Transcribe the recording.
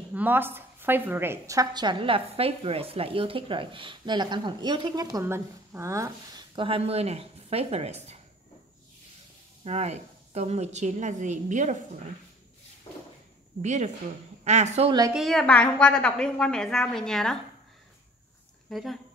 Most favorite, chắc chắn là favorite là yêu thích rồi. Đây là căn phòng yêu thích nhất của mình. Đó. Câu 20 này, favorite. Rồi, câu 19 là gì? Beautiful. Beautiful. À, Su lấy cái bài hôm qua ra đọc đi, hôm qua mẹ giao về nhà đó. Lấy ra.